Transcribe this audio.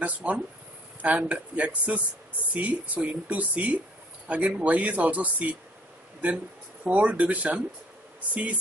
1 and x is c, so into c, again y is also c, then whole division c.